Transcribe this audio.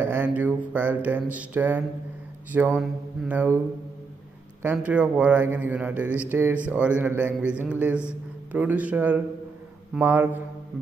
Andrew Feltenstein, John No. Country of origin United States. Original language English. Producer Mark.